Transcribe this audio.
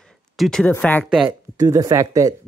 Due to the fact that